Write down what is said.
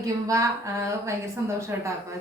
ഭയങ്കര സന്തോഷം കേട്ടോ. അപ്പൊ.